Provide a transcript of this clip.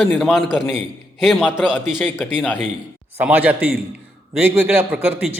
निर्माण करणे हे मात्र अतिशय कठीण आहे. समाजातील वेगवेगळ्या प्रकृतीचे.